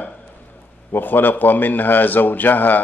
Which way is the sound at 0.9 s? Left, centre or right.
Left.